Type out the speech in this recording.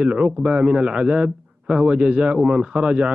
العقبى من العذاب، فهو جزاء من خرج.